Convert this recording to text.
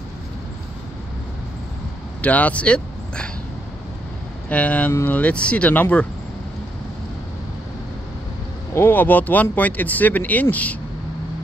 That's it. And let's see the number. Oh, about 1.87 inch.